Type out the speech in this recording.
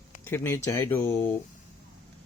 คลิปนี้จะให้ดู